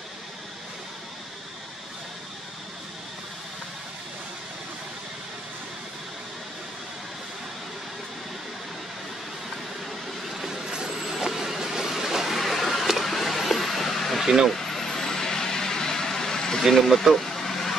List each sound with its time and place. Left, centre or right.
10.7 s vehicle: centre
12.4 s a sound: centre
14.2 s speech: centre
14.5 s vehicle: centre
16.7 s speech: centre
17.2 s vehicle: centre